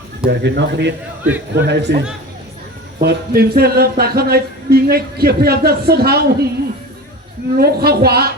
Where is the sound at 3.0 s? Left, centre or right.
Right.